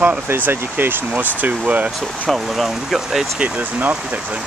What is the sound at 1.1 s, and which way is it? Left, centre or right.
Speech, right.